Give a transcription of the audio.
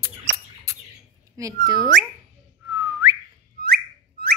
Mittu.